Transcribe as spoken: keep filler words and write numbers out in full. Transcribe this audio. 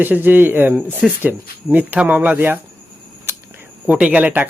দেশের যে সিস্টেম, মিথ্যা মামলা দেয়া, কোর্টে গেলে টাকা।